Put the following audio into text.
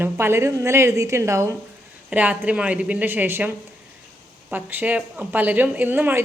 പലരും ഇന്നലെ എഴുതിയിട്ടുണ്ടാവും രാത്രി മഗ്‌രിബിന്റെ ശേഷം. പക്ഷേ പലരും ഇന്ന്.